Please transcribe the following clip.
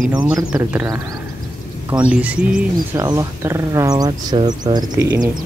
Nomor tertera. Kondisi insya Allah terawat seperti ini.